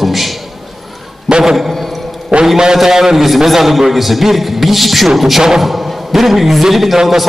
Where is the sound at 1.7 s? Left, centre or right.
Centre.